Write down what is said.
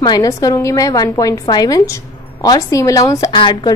Minus करूंगी मैं 1.5 inch और सीम अलाउंस ऐड कर।